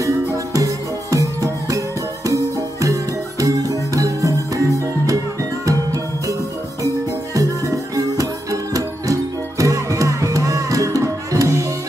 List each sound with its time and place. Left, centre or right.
0.0 s music: right
7.3 s music: right